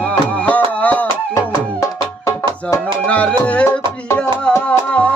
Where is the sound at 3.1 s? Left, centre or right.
Left.